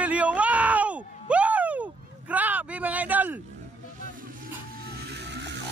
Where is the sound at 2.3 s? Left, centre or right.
Centre.